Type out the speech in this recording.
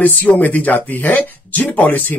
पॉलिसियों में दी जाती है जिन पॉलिसी।